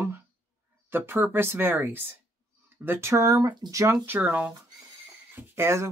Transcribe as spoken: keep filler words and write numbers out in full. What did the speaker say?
The purpose varies. The term junk journal, as